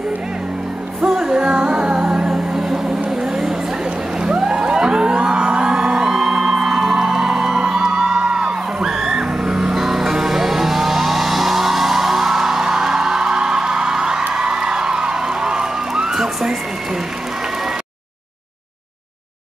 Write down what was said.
For life. Tack så hemskt mycket.